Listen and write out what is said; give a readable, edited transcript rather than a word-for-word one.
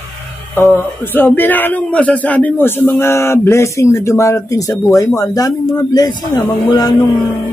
Oh, so, Bina, anong masasabi mo sa mga blessing na dumarating sa buhay mo? Ang daming mga blessing ha, magmula nung